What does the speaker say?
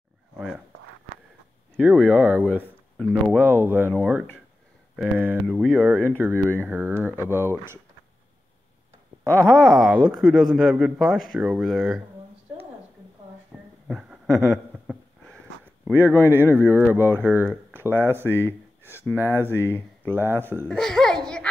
Oh, yeah. Here we are with Noelle Van Oort, and we are interviewing her about... Aha! Look who doesn't have good posture over there. Someone still has good posture. We are going to interview her about her classy, snazzy glasses.